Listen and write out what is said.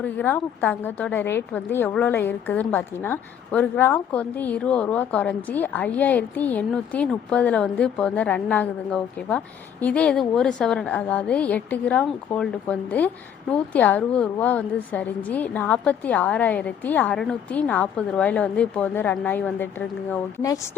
ஒரு கிராம் தங்கத்தோட ரேட் வந்து எவ்வளோல இருக்குதுன்னு பார்த்தீங்கன்னா, ஒரு கிராமுக்கு வந்து 20 ரூபா குறைஞ்சி 5830இல் வந்து இப்போ வந்து ரன் ஆகுதுங்க. ஓகேவா? இதே இது ஒரு சவரன், அதாவது 8 கிராம் கோல்டுக்கு வந்து 160 ரூபா வந்து சரிஞ்சு 46,640 ரூபாயில வந்து இப்போ வந்து ரன் ஆகி வந்துட்டு இருக்குங்க. Okay, next.